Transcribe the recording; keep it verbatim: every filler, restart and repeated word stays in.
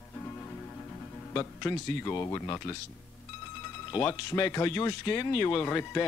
But Prince Igor would not listen. Watchmaker Yushkin, you will repair.